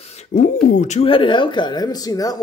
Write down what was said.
Ooh, two-headed Hellcat. I haven't seen that one.